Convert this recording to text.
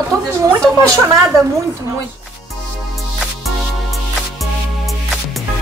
Eu tô muito apaixonada, muito, muito.